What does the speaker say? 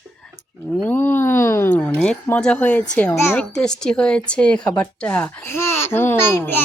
অনেক মজা হয়েছে, অনেক টেস্টি হয়েছে খাবারটা। হ্যাঁ।